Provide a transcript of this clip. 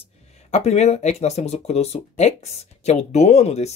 A primeira é que nós temos o Colosso X, que é o dono desse